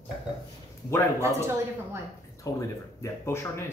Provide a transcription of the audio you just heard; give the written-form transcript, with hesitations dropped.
What I love. That's a totally different wine. Totally different. Yeah, both Chardonnays.